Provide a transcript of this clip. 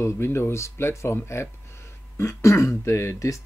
Windows Platform app, the